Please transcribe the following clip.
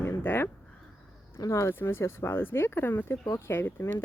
Д. Ну, але це ми з'ясували з лікарем, типу, окей, вітамін.